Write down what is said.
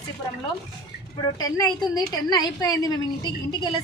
పురంలో ఇప్పుడు 10 అవుతుంది, 10 అయిపోయింది. మేము ఇంటికి వెళ్ళే.